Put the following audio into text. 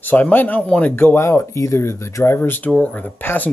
So I might not want to go out either the driver's door or the passenger.